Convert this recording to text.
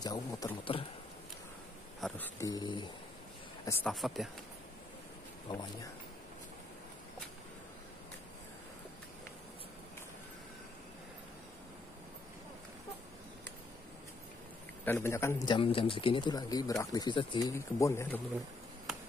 Jauh muter-muter, harus di estafet ya bawahnya. Dan kebanyakan jam-jam segini tuh lagi beraktivitas di kebun ya teman-teman.